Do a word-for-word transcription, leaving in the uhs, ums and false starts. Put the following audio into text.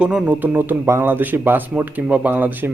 কোনো নতুন নতুন বাংলাদেশি বাস মোড কিংবা বাংলাদেশি।